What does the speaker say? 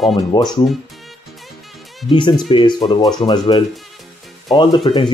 Common washroom. Decent space for the washroom as well. All the fittings.